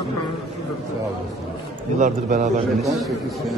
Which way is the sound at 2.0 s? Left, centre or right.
Right.